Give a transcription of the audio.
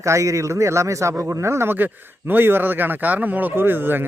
காய்கறியிலிருந்து எல்லாமே சாப்பிடக்கூடியனால நமக்கு நோய் வர்றதுக்கான காரணம் மூலக்கூறு இதுதாங்க.